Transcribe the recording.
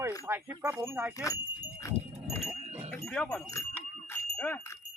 ถ่ายคลิปครับผมถ่ายคลิป เดี๋ยวก่อน เออ